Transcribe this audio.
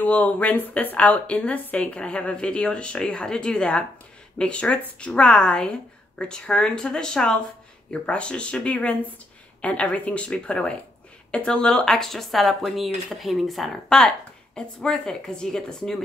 You will rinse this out in the sink, and I have a video to show you how to do that. Make sure it's dry, return to the shelf, your brushes should be rinsed, and everything should be put away. It's a little extra setup when you use the painting center, but it's worth it because you get this new